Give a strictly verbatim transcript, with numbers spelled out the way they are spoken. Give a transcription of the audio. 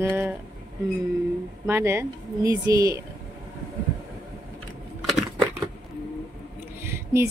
मा होनो निजे।